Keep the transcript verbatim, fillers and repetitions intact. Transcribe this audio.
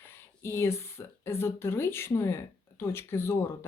І з езотеричної точки зору,